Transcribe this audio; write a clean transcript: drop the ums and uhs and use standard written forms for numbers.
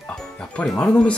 あ、やっぱり丸飲み。